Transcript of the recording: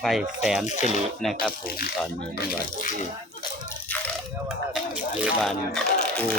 ไฟแสนสิรินะครับผม ตอนนี้ลุงหลอดอยู่บ้านภู